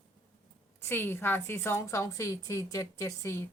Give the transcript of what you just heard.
4ค่ะ42244774